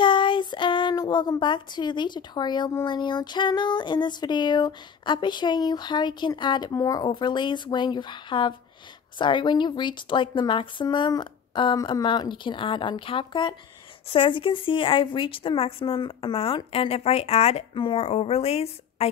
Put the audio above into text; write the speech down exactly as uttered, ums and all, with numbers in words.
Guys, and welcome back to the Tutorial Millennial channel. In this video, I'll be showing you how you can add more overlays when you have, sorry, when you've reached like the maximum um, amount you can add on CapCut. So as you can see, I've reached the maximum amount, and if I add more overlays, I